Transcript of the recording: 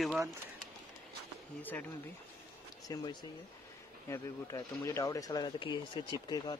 के बाद ये साइड में भी सेम वैसे ही है, यहाँ पे भी उठा है। तो मुझे डाउट ऐसा लगा था कि ये इससे चिपकेगा।